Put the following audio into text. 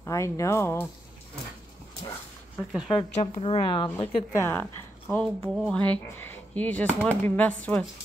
I know. Look at her jumping around. Look at that. Oh boy. You just want to be messed with.